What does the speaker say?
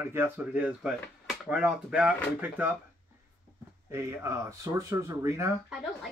To guess what it is, but right off the bat, we picked up a Sorcerer's Arena. I don't like.